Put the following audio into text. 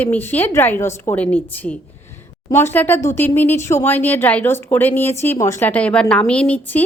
মিশিয়ে dry roast করে নিচ্ছি। মশলাটা 2-3 মিনিট সময় নিয়ে ড্রাই রোস্ট করে নিয়েছি। মশলাটা এবার নামিয়ে নিচ্ছি।